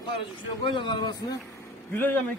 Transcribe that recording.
Aracı şuraya koyacağız arabasını. Güzelce.